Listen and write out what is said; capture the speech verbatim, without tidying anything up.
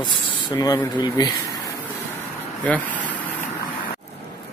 Environment will be. Yeah.